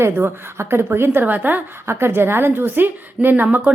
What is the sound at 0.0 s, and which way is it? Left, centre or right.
A woman's voice, right.